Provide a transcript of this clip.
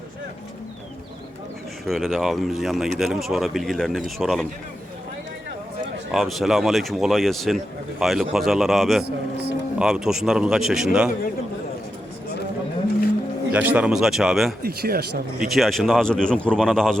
Şöyle de abimizin yanına gidelim, sonra bilgilerini bir soralım. Abi selamünaleyküm, kolay gelsin. Hayırlı pazarlar abi. Abi tosunlarımız kaç yaşında? Yaşlarımız kaç abi? 2 yaşlarında. 2 yaşında hazır diyorsun. Kurbana da hazır.